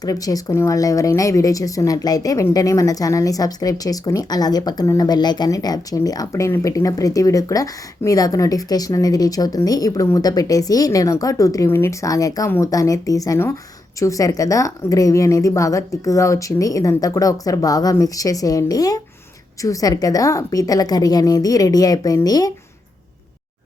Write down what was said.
Subscribe చేసుకుని వాళ్ళు ఎవరైనా ఈ వీడియో చూస్తున్నట్లయితే వెంటనే మన ఛానల్ని సబ్స్క్రైబ్ చేసుకుని అలాగే పక్కనున్న బెల్ ఐకాన్ని ట్యాప్ చేయండి. అప్పుడు నేను పెట్టిన ప్రతి వీడియో కూడా మీ దాకా నోటిఫికేషన్ అనేది రీచ్ అవుతుంది. ఇప్పుడు మూత పెట్టేసి నేను ఒక 2-3 మినిట్స్ ఆగాక మూత అనేది తీసాను. చూసారు కదా, గ్రేవీ అనేది బాగా థిక్గా వచ్చింది. ఇదంతా కూడా ఒకసారి బాగా మిక్స్ చేసేయండి. చూసారు కదా, పీతల కర్రీ అనేది రెడీ అయిపోయింది.